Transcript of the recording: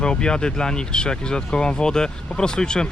Obiady dla nich, czy jakąś dodatkową wodę. Po prostu liczyłem.